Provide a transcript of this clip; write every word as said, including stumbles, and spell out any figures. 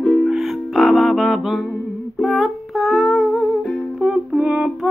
Ba ba ba bum, ba ba ba ba.